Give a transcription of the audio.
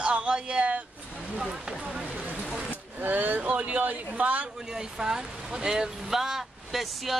آقای اولیایی فر و بسیار.